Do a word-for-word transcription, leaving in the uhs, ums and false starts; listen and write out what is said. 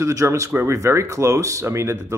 To the German Square. We're very close. I mean, the, the